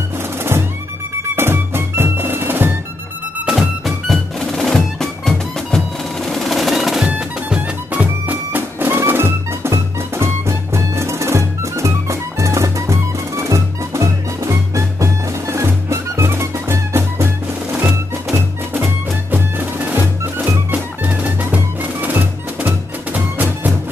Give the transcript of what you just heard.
(no speech)